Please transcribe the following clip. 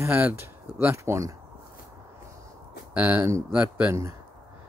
Had that one and that bin.